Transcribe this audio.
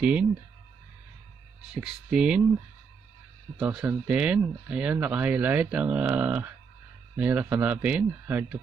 16, 2010. Ayan, naka-highlight ang mahirap hanapin, hard to